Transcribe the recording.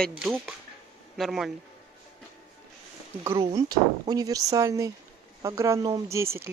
Дуг. Нормально. Грунт универсальный. Агроном 10.